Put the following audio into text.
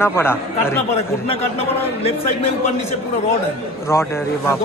पड़ा, काटना पड़ा, घुटना काटना पड़ा। लेफ्ट साइड में ऊपर नीचे पूरा रॉड है। रॉड है, अरे बाप।